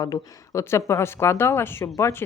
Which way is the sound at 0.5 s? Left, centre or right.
Left.